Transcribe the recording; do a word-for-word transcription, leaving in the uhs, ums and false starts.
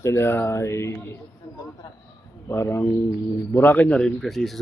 Kaya ay parang Boracay na rin kasi.